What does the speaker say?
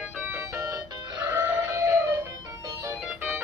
(no speech)